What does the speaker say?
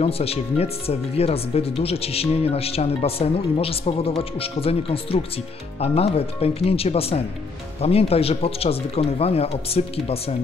Się w niecce wywiera zbyt duże ciśnienie na ściany basenu i może spowodować uszkodzenie konstrukcji, a nawet pęknięcie basenu. Pamiętaj, że podczas wykonywania obsypki basenu